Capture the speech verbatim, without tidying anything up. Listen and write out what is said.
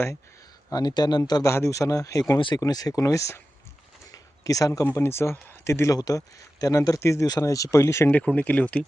आहे. आणि त्यानंतर दहा दिवसानं एकोणीस एकोणीस एकोणवीस किसान कंपनीचं ते दिलं होतं. त्यानंतर तीस दिवसांना याची पहिली शेंडे खुडणी केली होती.